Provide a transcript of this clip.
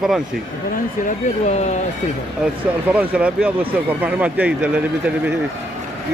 الفرنسي. الفرنسي الأبيض والسيلفر. الفرنسي الأبيض والسيلفر، معلومات جيدة اللي مثل.